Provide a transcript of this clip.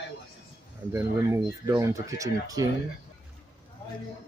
And then we move down to Kitchen King.